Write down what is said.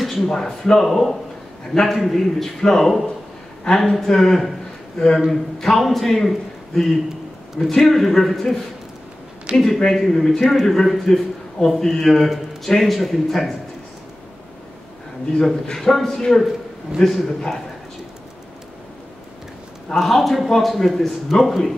Via flow and letting the image flow and counting the material derivative, integrating the material derivative of the change of intensities. And these are the two terms here, and this is the path energy. Now, how to approximate this locally?